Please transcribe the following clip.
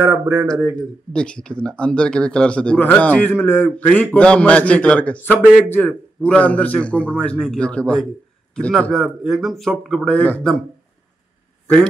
प्यारा ब्रांड है। देखिए देखिए कितना अंदर के भी कलर से देखिए, पूरा हर चीज में ले, कहीं कॉम्प्रोमाइज नहीं कलर के, सब एक पूरा अंदर से कॉम्प्रोमाइज नहीं किया। देखिए कितना प्यारा एकदम सॉफ्ट कपड़ा है एकदम कहीं।